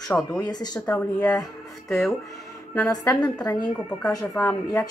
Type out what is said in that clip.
Przodu, jest jeszcze tablier w tył. Na następnym treningu pokażę Wam, jak